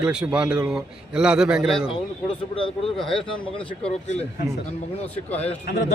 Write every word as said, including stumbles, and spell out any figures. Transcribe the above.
ಲಕ್ಷ್ಮಿ ಬಾಂಡ್ಗಳು ಎಲ್ಲ ಅದೇ ಬ್ಯಾಂಕಿನಾಗ. ಅವ್ನು ಕೊಡಿಸ್ಬಿಟ್ಟು ಅದು ಕೊಡಿಸ್ ಹೈಯೆಸ್ಟ್ ನನ್ನ ಮಗನ ಸಿಕ್ಕ ರೊಕ್ಕ ಇಲ್ಲ, ನನ್ನ ಮಗನು ಸಿಕ್ಕ ಹೈಯೆಸ್ಟ್.